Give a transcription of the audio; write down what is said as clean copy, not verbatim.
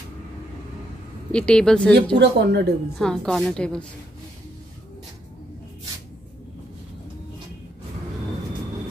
ये टेबल्स ये पूरा कॉर्नर टेबल। हाँ, कॉर्नर टेबल्स।